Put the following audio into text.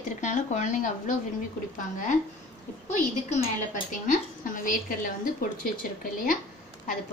இருக்கனால குழந்தைங்க அவ்வளோ விரும்பி குடிப்பாங்க. இப்போ இதுக்கு மேலே பார்த்தீங்கன்னா நம்ம வேர்க்கடலை வந்து பொடிச்சு வச்சுருக்கோம் இல்லையா, அது.